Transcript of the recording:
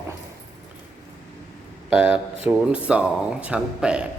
802 ชั้น 8